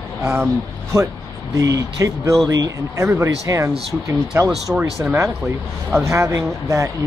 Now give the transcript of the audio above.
Put the capability in everybody's hands who can tell a story cinematically of having that